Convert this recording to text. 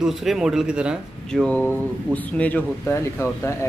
दूसरे मॉडल की तरह जो उसमें जो होता है लिखा होता है।